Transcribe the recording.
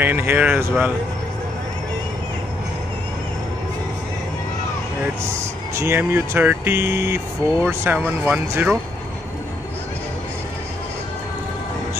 Train here as well. It's GMU 34710.